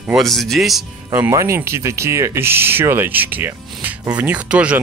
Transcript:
Вот здесь маленькие такие щелочки. В них тоже